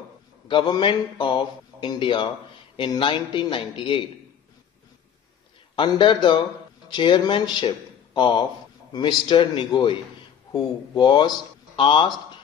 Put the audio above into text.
Government of India in 1998 under the chairmanship of Mr. Nigoi, who was asked